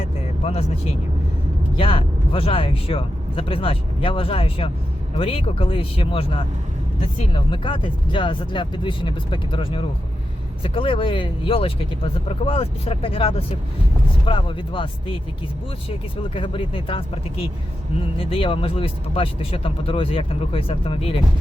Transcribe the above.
По назначенню. Я вважаю, що за призначенням, я вважаю, що аварійку, коли ще можна доцільно вмикати для підвищення безпеки дорожнього руху, це коли ви йолочка, типу, запаркувались під 45 градусів, справа від вас стоїть якийсь бус чи якийсь великогабаритний транспорт, який не дає вам можливості побачити, що там по дорозі, як там рухаються автомобілі.